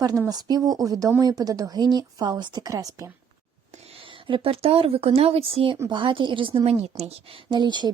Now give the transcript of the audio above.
Оперному співу у відомої педагогині Фаусти Креспі. Репертуар виконавиці багатий і різноманітний, налічує.